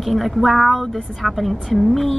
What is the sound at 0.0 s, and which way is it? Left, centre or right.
A woman's voice, centre.